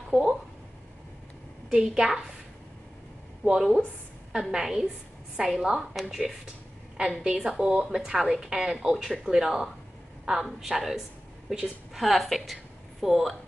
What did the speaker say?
Core, Degaff, Waddles, Amaze, Sailor, and Drift. And these are all metallic and ultra glitter shadows, which is perfect for